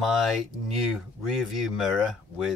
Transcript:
My new rear view mirror with